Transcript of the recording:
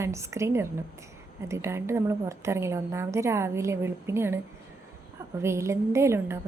Sunscreen ഇടണം. അതിടാണ്ട് നമ്മൾ പുറത്തിറങ്ങില്ല. ഒന്നാമത് രാവിലെ വെളുപ്പിനെയാണ്, അപ്പോൾ വെയിലെന്തായാലും ഉണ്ടാവും.